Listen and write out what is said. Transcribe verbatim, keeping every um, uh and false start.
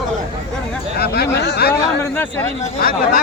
இனிமேல் போகாம இருந்தா சரி.